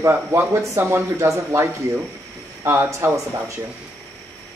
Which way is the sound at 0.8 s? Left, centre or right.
Right.